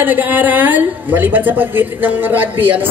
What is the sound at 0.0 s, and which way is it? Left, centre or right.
A woman's voice, right.